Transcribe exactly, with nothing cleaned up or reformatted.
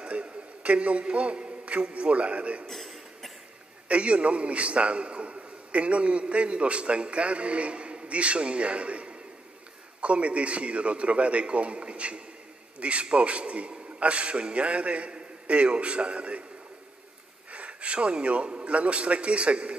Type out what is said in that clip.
Che non può più volare. E io non mi stanco e non intendo stancarmi di sognare. Come desidero trovare complici disposti a sognare e osare. Sogno la nostra Chiesa.